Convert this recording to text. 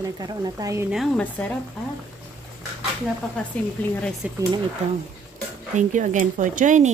Nagkaroon na tayo ng masarap at napakasimpleng recipe na ito. Thank you again for joining.